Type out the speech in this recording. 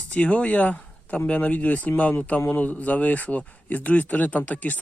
Гоя, там я на відео знімав, ну там воно зависло. І з другої сторони там такі ж.